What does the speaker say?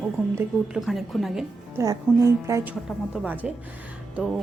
ও ঘুম থেকে উঠলো খানিকক্ষণ আগে। তো এখন এই প্রায় 6টা মতো বাজে। তো।